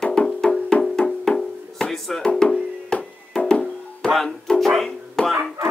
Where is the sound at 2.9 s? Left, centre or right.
Centre.